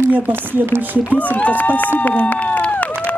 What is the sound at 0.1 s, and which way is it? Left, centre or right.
Speech, right.